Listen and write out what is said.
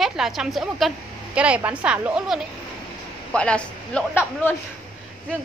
Hết là 150 một cân. Cái này bán xả lỗ luôn ấy, gọi là lỗ đậm luôn. Riêng.